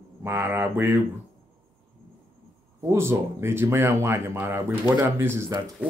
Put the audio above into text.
Maara agba egwu. Ụzọ na ejima ya nwaanyị maara agba egwu. What that means is that.